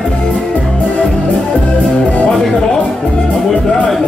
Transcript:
Mag ik hem op? Dan moet je draaien.